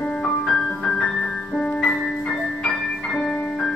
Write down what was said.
(no speech)